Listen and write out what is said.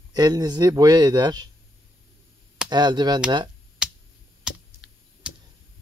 Elinizi boya eder. Eldivenle.